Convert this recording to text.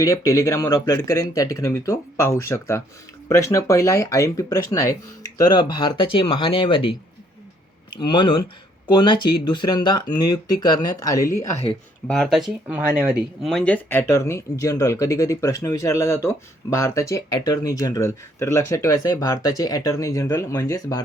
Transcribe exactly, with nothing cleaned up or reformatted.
D F टेलिग्रामवर upload करेन, त्या ठिकाणी मी तो पाहू शकता. प्रश्न पहिला आहे, I am P प्रश्न आहे. तर भारताचे महान्यायवादी म्हणून कोणाची दुसऱ्यांदा नियुक्ती करण्यात आलेली आहे? भारताचे महान्यायवादी म्हणजेच ॲटर्नी जनरल. कधी कधी प्रश्न विचारला जातो भारताचे ॲटर्नी जनरल, तर लक्षात ठेवायचं आहे, भारताचे ॲटर्नी जनरल म्हणजेच भारत.